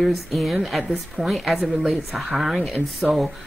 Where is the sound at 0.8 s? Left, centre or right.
Centre.